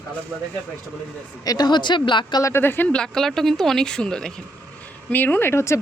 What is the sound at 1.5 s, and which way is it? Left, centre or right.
Speech, left.